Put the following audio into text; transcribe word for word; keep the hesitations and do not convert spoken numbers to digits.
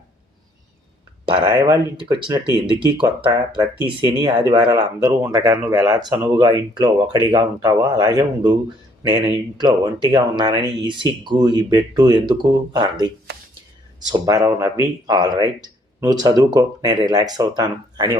పరాయి వాళ్ళ ఇంటికి వచ్చినట్టు ఎందుకీ కొత్త? ప్రతి శని ఆదివారాలు అందరూ ఉండగా నువ్వు ఎలా చనువుగా ఇంట్లో ఒకడిగా ఉంటావో అలాగే ఉండు. నేను ఇంట్లో ఒంటిగా ఉన్నానని ఈ సిగ్గు ఈ బెట్టు ఎందుకు అంది. సుబ్బారావు నవ్వి, ఆల్ రైట్, నువ్వు చదువుకో, నేను రిలాక్స్ అవుతాను అని.